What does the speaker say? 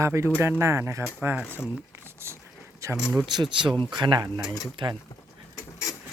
พาไปดูด้านหน้านะครับว่า ชำรุดทรุดโทรมขนาดไหนทุกท่าน